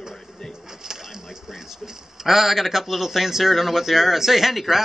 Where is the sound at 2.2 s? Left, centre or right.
Centre.